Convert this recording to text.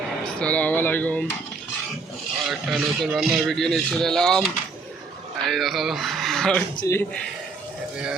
আসসালামু আলাইকুম, আর একটা নতুন রান্নার ভিডিও নিয়ে চলে এলাম। এই দেখো হচ্ছি।